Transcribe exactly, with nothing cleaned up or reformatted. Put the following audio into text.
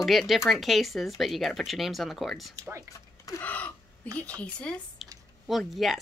We'll get different cases, but you gotta put your names on the cords. Blank. We get cases? Well, yes.